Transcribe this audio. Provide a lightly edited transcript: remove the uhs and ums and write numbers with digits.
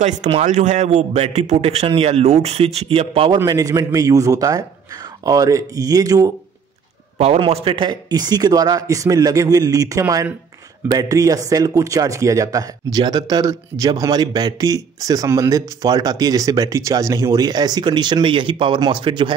का इस्तेमाल जो है वो बैटरी प्रोटेक्शन या लोड स्विच या पावर मैनेजमेंट में यूज़ होता है। और ये जो पावर मॉसफेट है इसी के द्वारा इसमें लगे हुए lithium ion battery या सेल को चार्ज किया जाता है। ज़्यादातर जब हमारी बैटरी से संबंधित फॉल्ट आती है, जैसे बैटरी चार्ज नहीं हो रही है, ऐसी कंडीशन में यही पावर मॉसफेट जो है।